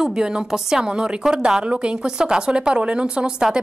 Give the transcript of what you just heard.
Dubbio, e non possiamo non ricordarlo, che in questo caso le parole non sono state